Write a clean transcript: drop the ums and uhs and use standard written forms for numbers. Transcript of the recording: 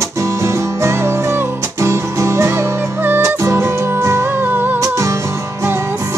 Bring me closer to you.